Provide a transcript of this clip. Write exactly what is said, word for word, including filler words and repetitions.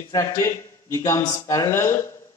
Refracted, becomes parallel.